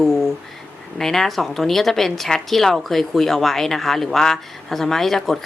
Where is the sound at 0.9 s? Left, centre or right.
Centre.